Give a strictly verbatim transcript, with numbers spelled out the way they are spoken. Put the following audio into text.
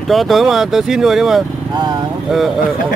Cho tớ mà, tớ xin rồi đấy mà. À, ờ, ờ, ờ.